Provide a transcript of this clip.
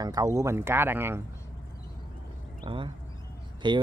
Cần câu của mình cá đang ăn. Đó. Thì.